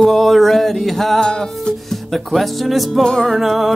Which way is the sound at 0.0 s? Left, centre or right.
Centre.